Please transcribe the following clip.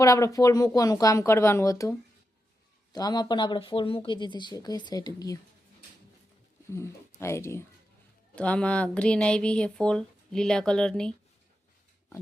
પણ આપણે ફોલ મૂકવાનું કામ કરવાનું હતું, તો આમાં પણ આપણે ફોલ મૂકી દીધી છે. કઈ સાઈડ ગયું? આવી રહ્યું. તો આમાં ગ્રીન આવી છે ફોલ, લીલા કલરની.